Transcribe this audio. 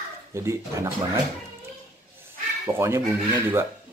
Jadi enak banget. Pokoknya bumbunya juga.